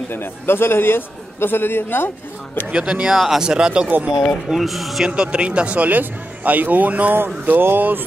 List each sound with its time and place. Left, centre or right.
0.1 s a man's voice: left
2.7 s speech: centre
4.5 s speech: centre
5.0 s a man's voice: centre
7.4 s speech: right